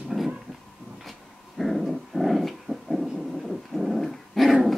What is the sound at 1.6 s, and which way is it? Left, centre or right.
Dog, centre.